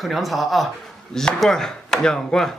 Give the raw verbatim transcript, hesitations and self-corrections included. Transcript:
口凉茶啊，一罐、两罐。